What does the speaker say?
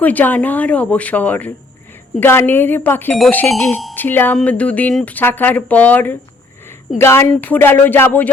জানার অবসর। গানের পাখি বসে ছিলাম দুদিন শাখার পর, গান ফুরালো যাব।